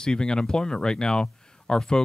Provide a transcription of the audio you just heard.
Receiving unemployment right now are folks.